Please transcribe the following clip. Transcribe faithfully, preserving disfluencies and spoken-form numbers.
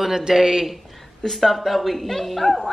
In a day, the stuff that we eat.